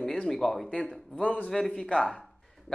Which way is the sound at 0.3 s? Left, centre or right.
Centre.